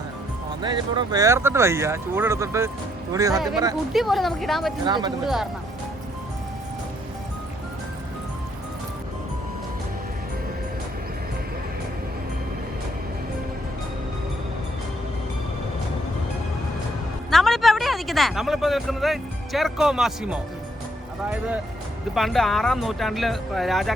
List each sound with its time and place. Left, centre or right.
0.6 s speech: centre
3.9 s speech: centre
4.9 s speech: centre
5.2 s speech: centre
17.3 s speech: centre
22.1 s speech: centre